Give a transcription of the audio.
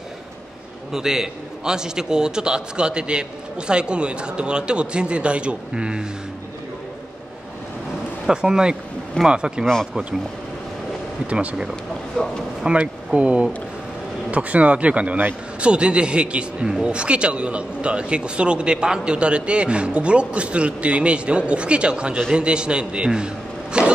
ので、安心してこうちょっと熱く当てて抑え込むように使ってもらっても全然大丈夫。ただそんなに、まあさっき村松コーチも言ってましたけど、あんまりこう特殊な打球感ではない。そう、全然平気ですね。こう老けちゃうような、結構ストロークでバンって打たれて、こうブロックするっていうイメージでもこう老けちゃう感じは全然しないので、普通。